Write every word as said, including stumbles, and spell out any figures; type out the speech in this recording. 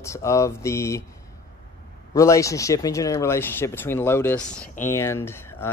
Of the relationship, engineering relationship between Lotus and uh,